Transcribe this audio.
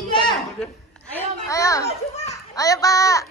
Ayo. Ayo, Pak.